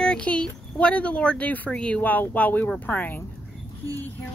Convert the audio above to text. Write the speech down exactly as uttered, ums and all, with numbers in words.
Cherokee, what did the Lord do for you while, while we were praying? He healed.